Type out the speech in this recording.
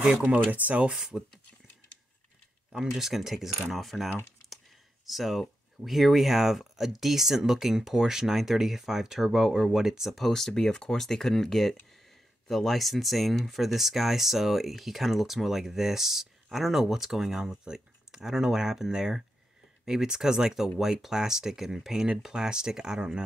Vehicle mode itself, with I'm just going to take his gun off for now. So here we have a decent looking Porsche 935 Turbo, or what it's supposed to be. Of course, they couldn't get the licensing for this guy, so he kind of looks more like this. I don't know what's going on with, like, I don't know what happened there. Maybe it's because, like, the white plastic and painted plastic. I don't know.